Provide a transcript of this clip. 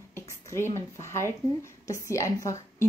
Extremen Verhalten, das sie einfach